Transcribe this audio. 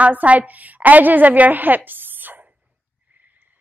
Outside edges of your hips.